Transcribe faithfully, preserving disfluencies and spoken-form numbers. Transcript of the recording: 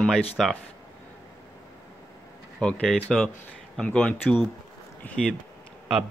My stuff. Okay, so I'm going to hit.